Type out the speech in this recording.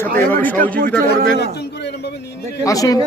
সাথে এভাবে সহযোগিতা করবেন। আসুন।